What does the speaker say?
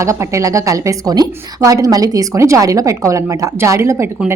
పట్టేలాగా కలిపేసుకొని వాటిని మళ్ళీ తీసుకొని జాడీలో పెట్టుకోవాలన్నమాట. జాడీలో పెట్టుకుంటే.